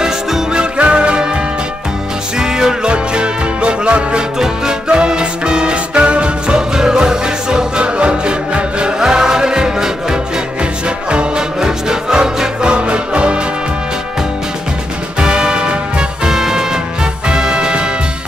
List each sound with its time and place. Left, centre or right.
0.0 s music: centre
0.7 s music: right
2.3 s music: centre
9.0 s music: centre
15.1 s music: right
16.3 s music: centre